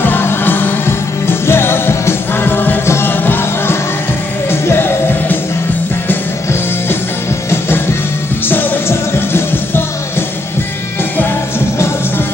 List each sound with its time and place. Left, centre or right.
0.0 s music: left
8.5 s music: left